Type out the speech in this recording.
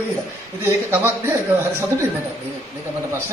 කියලා. ඉතින් ඒක කමක් නෑ. ඒක හරි සතුටුයි මට. මේක මට ප්‍රශ්න.